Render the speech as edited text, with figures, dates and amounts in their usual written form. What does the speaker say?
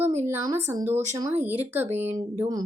இல்லாமல் சந்தோஷமாக இருக்க வேண்டும்.